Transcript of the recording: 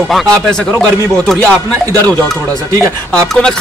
आप ऐसा करो, गर्मी बहुत हो रही है, आप ना इधर हो जाओ थोड़ा सा, ठीक है? आपको मैं।